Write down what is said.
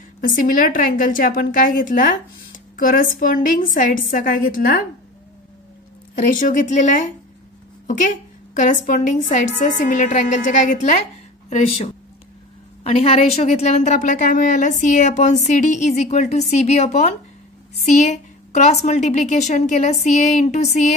Similar ट्रायंगलचे आपण काय घेतला? करस्पॉन्डिंग साईड्सचा काय घेतला? रेशो घेतलेला आहे. ओके, करस्पॉन्डिंग साईडचा सिमिलर ट्रायंगलचा काय घेतलाय? रेशो. आणि हा रेशो घेतल्यानंतर आपल्याला काय मिळालं? CA upon CD is equal to CB upon CA. Cross multiplication केलं, CA into CA.